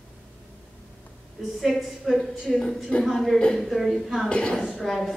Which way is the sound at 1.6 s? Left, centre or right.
Centre.